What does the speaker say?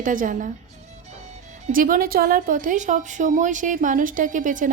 জানা। জীবনে চলার পথে সব সময় সেই মানুষটাকে বেছে।